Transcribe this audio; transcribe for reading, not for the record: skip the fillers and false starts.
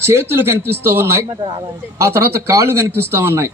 చేతులు కనిపిస్తూ ఉన్నాయి, ఆ తర్వాత కాళ్ళు కనిపిస్తూ ఉన్నాయి.